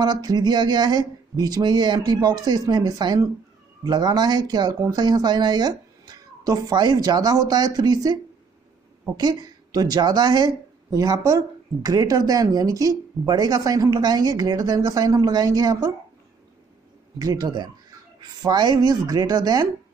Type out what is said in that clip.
हमारा 3 दिया गया है, बीच में ये एम्प्टी बॉक्स है, इसमें हमें साइन लगाना है, क्या कौन सा यहाँ साइन आएगा, तो 5 ज़्यादा होता है 3 से, ओके, तो ज़्यादा है तो यहाँ पर ग्रेटर देन यानी कि बड़े का साइन हम लगाएंगे, ग्रेटर देन का साइन हम लगाएंगे यहाँ पर, greater than, 5 is greater than।